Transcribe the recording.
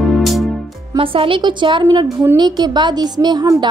मसाले को 4 मिनट भूनने के बाद इसमें हम